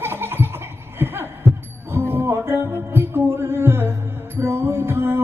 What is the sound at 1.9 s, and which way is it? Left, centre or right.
Music, right.